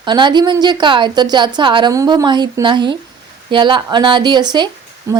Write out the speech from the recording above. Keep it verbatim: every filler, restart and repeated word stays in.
अनादी म्हणजे काय? तर ज्याचा आरंभ माहीत नाही याला अनादी असे.